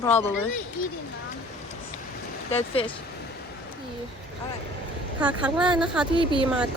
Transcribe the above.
Probably. Eating, Mom? Dead fish. ค่ะครั้งแรกนะคะที่บีมา